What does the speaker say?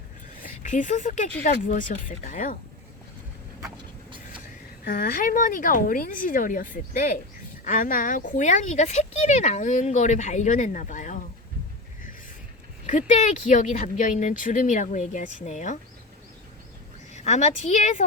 그 수수께끼가 무엇이었을까요? 아, 할머니가 어린 시절이었을 때 아마 고양이가 새끼를 낳은 거를 발견했나 봐요. 그때의 기억이 담겨 있는 주름이라고 얘기하시네요. 아마 뒤에서.